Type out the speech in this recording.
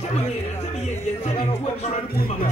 Nze biyenje, nze bikuwa ebisula.